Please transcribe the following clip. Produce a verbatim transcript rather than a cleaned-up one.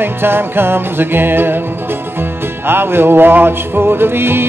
Springtime comes again, I will watch for the leaves.